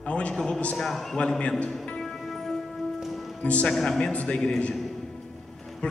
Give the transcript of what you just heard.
Aonde que eu vou buscar o alimento? Nos sacramentos da igreja.